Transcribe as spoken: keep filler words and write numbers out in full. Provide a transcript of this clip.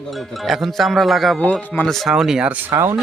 এখন চামড়া লাগাবো, মানে ছাউনি। আর ছাউনি।